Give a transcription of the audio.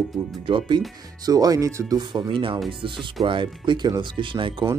Will be dropping. So all you need to do for me now is to subscribe, click your notification icon.